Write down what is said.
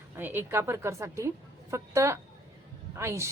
एका परकरसाठी फक्त 80.